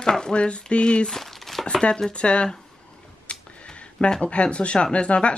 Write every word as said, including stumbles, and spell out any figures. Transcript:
I got was these Staedtler metal pencil sharpeners. Now I've actually